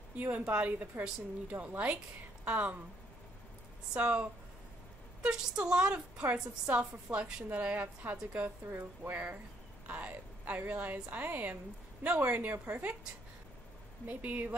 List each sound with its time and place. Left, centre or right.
0.2 s a woman's voice: right
3.9 s a woman's voice: right
14.0 s a woman's voice: right